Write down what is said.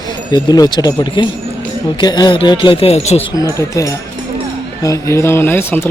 ఎద్దులు వచ్చేటప్పటికి. ఓకే, రేట్లు అయితే చూసుకున్నట్టయితే ఈ విధంగా ఉన్నాయి సంతలో.